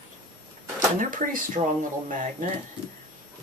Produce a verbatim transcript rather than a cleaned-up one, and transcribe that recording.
And they're pretty strong little magnet.